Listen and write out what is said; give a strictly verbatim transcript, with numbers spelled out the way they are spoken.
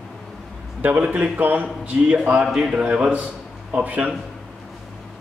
Double click on G R D drivers option.